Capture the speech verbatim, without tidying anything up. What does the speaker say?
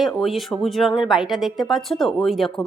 ওই যে সবুজ রঙের বাড়িটা দেখতে পাচ্ছ তো, ওই দেখো।